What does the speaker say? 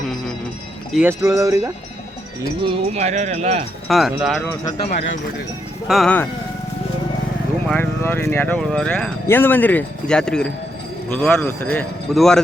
ಹ್ಞೂ ಹ್ಞೂ ಹ್ಞೂ ಈಗ ಎಷ್ಟು ಉಳ್ದವ್ರಿ ಈಗ? ಈಗ ಇವು ಮಾರ್ಯಾರೆಲ್ಲ. ಒಂದು 6-7 ಸತ ಮಾರ್ಯಾರ ಬಿಡ್ರಿ. ಹಾಂ ಹಾಂ ಇವು ಮಾರಿದವ್ರು, ಇನ್ನು ಎಡ ಉಳ್ದವ್ರೆ. ಎಂದು ಬಂದಿರಿ ಜಾತ್ರೆಗೆ ರೀ? ಬುಧವಾರ ದಿವಸ ರೀ. ಬುಧವಾರ.